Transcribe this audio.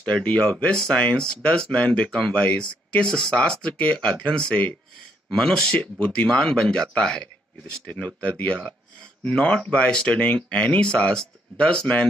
Study of which science does man become wise? किस शास्त्र के अध्ययन से मनुष्य बुद्धिमान बन जाता है? युधिष्ठिर ने उत्तर दिया, not by studying any shastra does man